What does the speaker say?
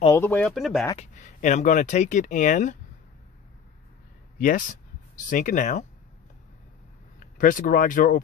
All the way up in the back, and I'm going to take it in. Yes, sync it now. Press the garage door opener.